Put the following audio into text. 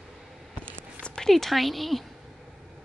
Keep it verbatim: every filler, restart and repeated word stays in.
It's pretty tiny.